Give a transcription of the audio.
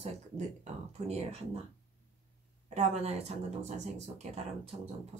브니엘 한나 라마나의 장근동산 생수 깨달음 청정포.